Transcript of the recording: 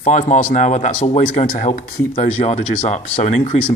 5 miles an hour, that's always going to help keep those yardages up. So an increase in